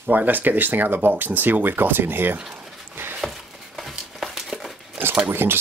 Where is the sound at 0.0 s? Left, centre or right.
Right.